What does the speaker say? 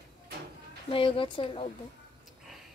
May ugat sa loob.